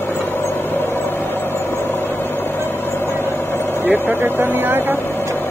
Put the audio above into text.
एक ट्रैक्टर नहीं आएगा।